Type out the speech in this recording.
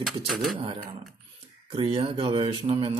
പ്പിച്ചത് ആരാണ്? ക്രിയാ ഗവേഷണം എന്ന